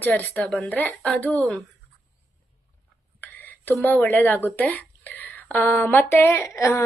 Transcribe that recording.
ಆಚರಿಸ್ತಾ ಬಂದರೆ ಅದು ತುಂಬ ಒಳ್ಳೆಯದಾಗುತ್ತೆ. ಮತ್ತು.